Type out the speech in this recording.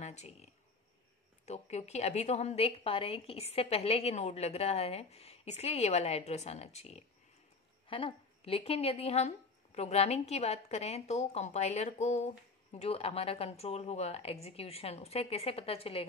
चाहिए। तो क्योंकि अभी तो हम देख पा रहे हैं कि इससे पहले ये नोड लग रहा है, इसलिए ये वाला एड्रेस आना चाहिए, है ना। लेकिन यदि हम प्रोग्रामिंग की बात करें तो कंपाइलर को जो हमारा कंट्रोल होगा एग्जीक्यूशन, उसे कैसे पता चलेगा?